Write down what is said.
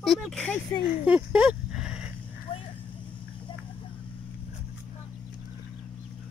مالك خايفة؟